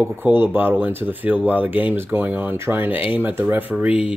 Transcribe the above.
Coca-Cola bottle into the field while the game is going on, trying to aim at the referee.